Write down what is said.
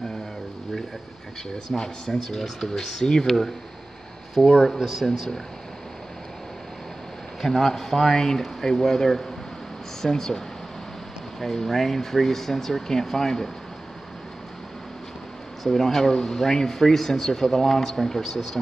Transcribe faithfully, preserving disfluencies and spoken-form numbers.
Uh, actually, that's not a sensor, that's the receiver for the sensor. Cannot find a weather sensor. Okay, rain freeze sensor, can't find it. So we don't have a rain freeze sensor for the lawn sprinkler system.